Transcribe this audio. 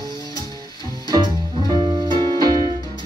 (no speech)